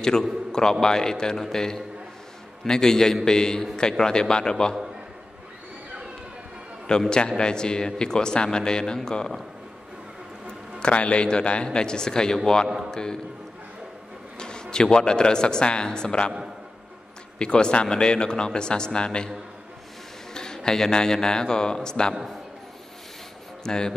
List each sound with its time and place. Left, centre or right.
0.1 s a man's voice: centre
7.1 s a man's voice: left
10.8 s a man's voice: left
14.4 s a man's voice: centre
17.4 s a man's voice: left
20.3 s a man's voice: centre
23.6 s speech: centre